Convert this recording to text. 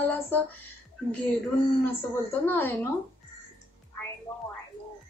असं घेरून असं बोलतो ना, I know. I know, I know.